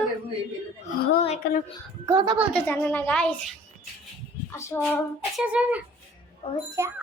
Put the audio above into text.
ও এখনো কথা বলতে জানে না গাইস। আসো, আচ্ছা না, ও হচ্ছে।